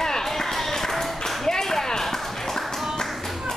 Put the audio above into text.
Yeah.